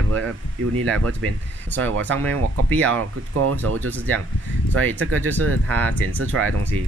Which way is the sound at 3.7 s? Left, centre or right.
Right.